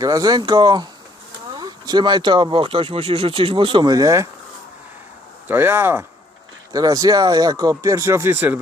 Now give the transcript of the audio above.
Grażynko, trzymaj to, bo ktoś musi rzucić mu sumy, nie? To ja. Teraz ja jako pierwszy oficer.